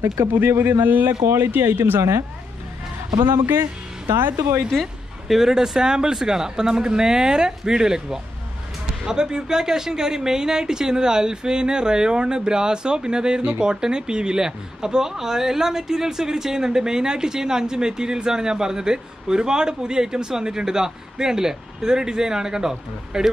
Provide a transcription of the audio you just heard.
ഇതൊക്കെ പുതിയ പുതിയ നല്ല ക്വാളിറ്റി ഐറ്റംസ് ആണ്. അപ്പോൾ നമുക്ക് താഴത്ത് പോയിട്ട് ഇവരുടെ സാമ്പിൾസ് കാണാം. അപ്പോൾ നമുക്ക് നേരെ വീഡിയോയിലേക്ക് പോകാം. അപ്പോൾ പ്യൂപ്പ cash and carry മെയിനായിട്ട് ചെയ്യുന്നത് അൽഫൈന്, റയോണ്, ബ്രാസോ, പിന്നെ അതായിരുന്നു കോട്ടണ്, PV അല്ലേ. അപ്പോൾ എല്ലാ മെറ്റീരിയൽസും ഇവർ ചെയ്യുന്നുണ്ട്. മെയിനായിട്ട് ചെയ്യുന്ന 5 മെറ്റീരിയൽസ് ആണ് ഞാൻ പറഞ്ഞത്. ഒരുപാട് പുതിയ ഐറ്റംസ് വന്നിട്ടുണ്ട്. ഇതാ ഇത് കണ്ടില്ലേ, ഇതൊരു ഡിസൈൻ ആണ് കണ്ടോ, അടിപൊളി.